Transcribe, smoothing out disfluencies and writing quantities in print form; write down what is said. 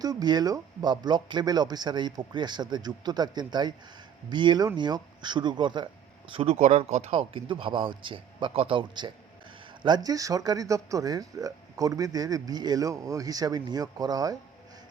BLO বা block level officer এই প্রক্রিয়ার সাথে যুক্ত থাকছেন, তাই বিএলও নিয়োগ শুরু করার কথাও কিন্তু ভাবা হচ্ছে বা কথা উঠছে। রাজ্যের সরকারি দপ্তরের কর্মীদের বিএলও হিসাবে নিয়োগ করা হয়।